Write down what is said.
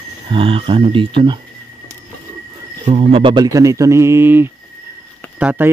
Kano dito, no? So mababalikan na ito ni tatay.